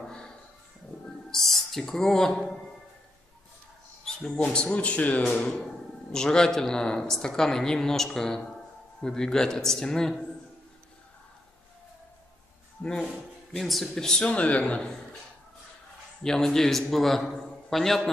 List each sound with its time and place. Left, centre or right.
1.3 s speech: centre
4.4 s a man's voice: centre
5.4 s speech: centre
13.6 s speech: centre
14.3 s a man's voice: left
16.2 s a man's voice: centre